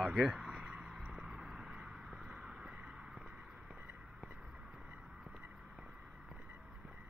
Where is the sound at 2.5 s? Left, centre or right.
Centre.